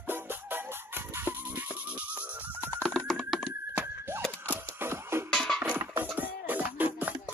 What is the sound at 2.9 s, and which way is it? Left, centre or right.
Typing, centre.